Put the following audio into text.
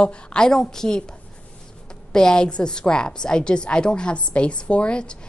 I don't keep bags of scraps. I don't have space for it.